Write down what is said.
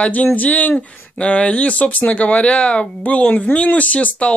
Один день, и, собственно говоря, был он в минусе, стал.